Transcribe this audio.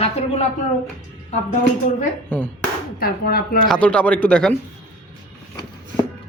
হাতলগুলো আপনার up down করবে। তারপর আপনার হাতলটা আবার একটু দেখান।